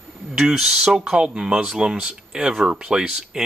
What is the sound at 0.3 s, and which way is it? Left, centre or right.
Speech, centre.